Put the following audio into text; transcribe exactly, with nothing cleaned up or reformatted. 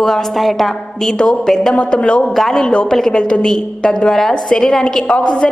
వస్తాయట. దీంతో పెద్ద మొత్తంలో గాలి లోపలికి వెళ్తుంది. తద్వారా శరీరానికి ఆక్సిజన్.